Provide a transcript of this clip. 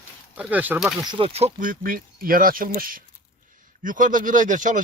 Arkadaşlar bakın şurada çok büyük bir yer açılmış. Yukarıda grader çalışıyor.